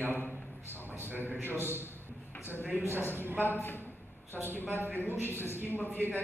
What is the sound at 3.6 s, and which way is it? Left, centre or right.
A woman's voice, left.